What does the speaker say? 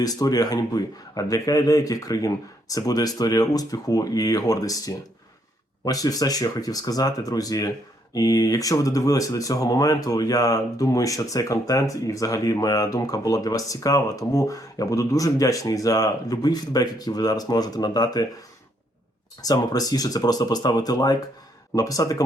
Історія ганьби, а для деяких країн це буде історія успіху і гордості. Ось і все, що я хотів сказати, друзі. І якщо ви додивилися до цього моменту, я думаю, що цей контент і взагалі моя думка була для вас цікава, тому я буду дуже вдячний за будь-який фідбек, який ви зараз можете надати. Саме простіше — це просто поставити лайк, написати.